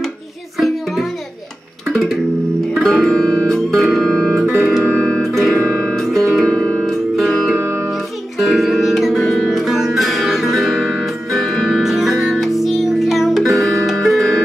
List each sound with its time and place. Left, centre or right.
0.6 s music: centre
2.7 s music: centre
3.4 s music: centre
4.6 s music: centre
4.8 s music: centre
5.2 s music: centre
5.5 s music: centre
5.9 s music: centre
6.4 s music: centre
6.8 s music: centre